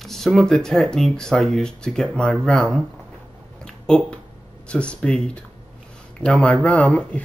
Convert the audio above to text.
Some of the techniques I used to get my RAM up to speed. Now my RAM, if